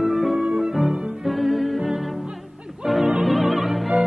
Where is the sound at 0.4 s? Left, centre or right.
Centre.